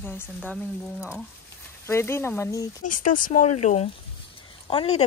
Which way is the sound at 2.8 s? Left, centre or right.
Left.